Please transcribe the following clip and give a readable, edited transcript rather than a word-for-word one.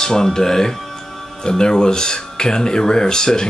One day, and there was Ken Erar sitting